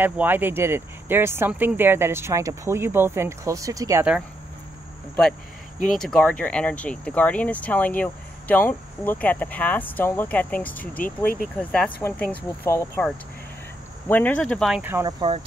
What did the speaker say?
Why they did it. There is something there that is trying to pull you both in closer together, but you need to guard your energy. The guardian is telling you, don't look at the past, don't look at things too deeply, because that's when things will fall apart. When there's a divine counterpart,